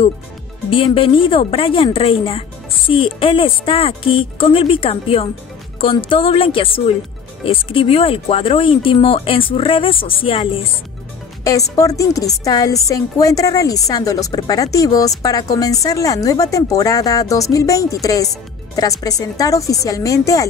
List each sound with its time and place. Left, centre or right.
0.7 s speech: left